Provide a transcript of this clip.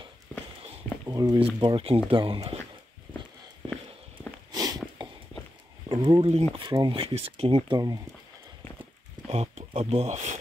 Always barking down. Ruling from his kingdom up above.